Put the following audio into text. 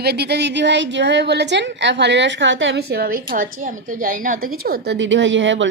নিবেদিতা দিদিভাই যেভাবে বলেছেন ফলের রস খাওয়াতে, আমি সেভাবেই খাওয়াচ্ছি। আমি তো জানি না অত কিছু, তো দিদিভাই যেভাবে বলে।